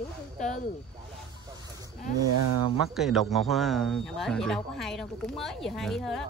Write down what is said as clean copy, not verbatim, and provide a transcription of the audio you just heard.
Chú thứ tư. Nghe mất cái đột ngột á. Bởi vậy đâu có hay đâu, tôi cũng mới vừa hay thôi đó.